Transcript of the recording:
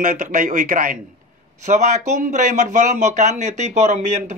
នៅទឹកដីអ៊ុយក្រែន។ ស្វាគមន៍ប្រិយមិត្តវិលមកកាន់នាទីព័ត៌មាន។